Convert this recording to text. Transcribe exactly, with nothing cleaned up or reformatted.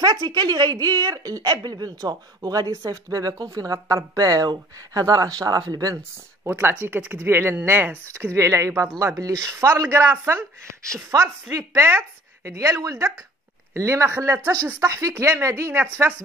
فاتكه اللي غيدير الاب لبنته وغادي يصيفط باباكم فين غترباو. هذا راه شرف البنت. وطلعتي كتكذبي على الناس وتكذبي على عباد الله باللي شفار الكراسن، شفار السليبات ديال ولدك اللي ما خلات حتى شي سطح فيك يا مدينة فاس.